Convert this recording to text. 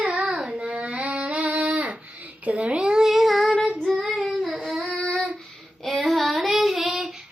Cause I really had to do it. And honey.